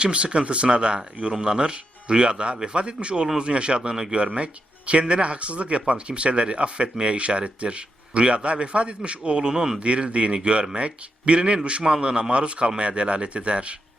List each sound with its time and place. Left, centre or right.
0.0 s a man's voice: right
9.8 s speech: right